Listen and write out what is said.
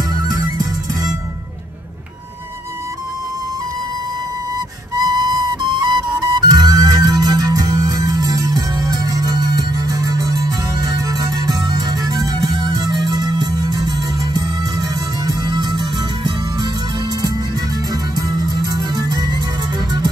(no speech)